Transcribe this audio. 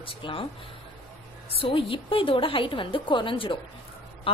வச்சுக்கலாம். ஸோ இப்போ இதோட ஹைட் வந்து குறைஞ்சிடும்.